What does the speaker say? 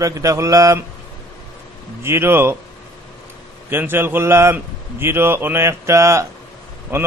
কিতা করলাম? 0 ক্যান্সেল করলাম, 0 অন্য একটা।